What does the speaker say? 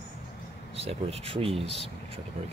Separate trees. I'm going to try to very